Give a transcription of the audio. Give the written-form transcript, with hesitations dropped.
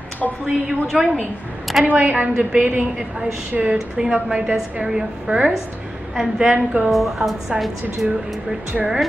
Hopefully you will join me. Anyway, I'm debating if I should clean up my desk area first and then go outside to do a return.